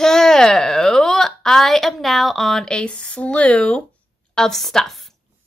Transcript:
So I am now on a slew of stuff.